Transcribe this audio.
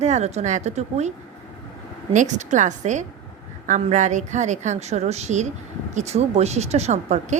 আলোচনা এতটুকুই। নেক্সট ক্লাসে আমরা রেখা, রেখাংশ, রশ্মির কিছু বৈশিষ্ট্য সম্পর্কে।